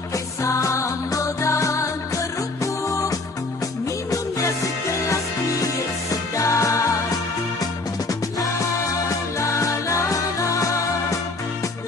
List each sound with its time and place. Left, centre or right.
0.4 s music: left
6.3 s music: left
8.1 s music: left